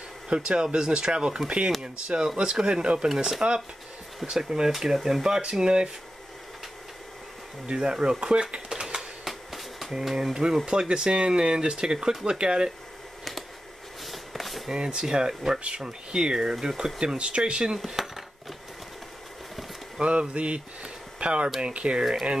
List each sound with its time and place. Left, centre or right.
0.3 s speech: right
4.3 s speech: centre
7.6 s speech: right
9.2 s a sound: centre
9.9 s speech: centre
14.0 s a sound: centre
14.7 s speech: right
17.7 s cutlery: centre
20.0 s speech: right